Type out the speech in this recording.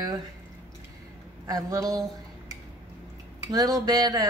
A little bit